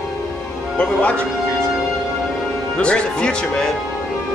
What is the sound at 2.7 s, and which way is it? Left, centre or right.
Speech, centre.